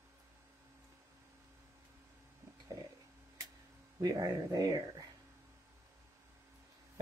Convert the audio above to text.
Okay, we are there.